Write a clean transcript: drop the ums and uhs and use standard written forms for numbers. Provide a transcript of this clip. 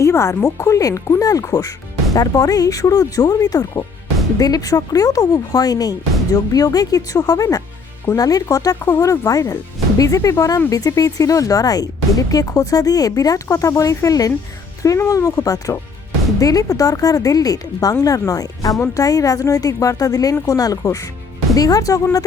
এবার মুখ খুললেন কুণাল ঘোষ। তারপরেই শুরু জোর বিতর্ক। দিলীপ সক্রিয়, তবু ভয় নেই, যোগ বিয়োগে কিচ্ছু হবে না। কুণালের কটাক্ষ হলো ভাইরাল। বিজেপি বনাম বিজেপি ছিল লড়াই। দিলীপকে খোঁচা দিয়ে বিরাট কথা বলেই ফেললেন তৃণমূল মুখপাত্র। দিলীপ দরকার দিল্লির, বাংলার নয়, এমনটাই রাজনৈতিক বার্তা দিলেন কুণাল ঘোষ। দীঘার জগন্নাথ।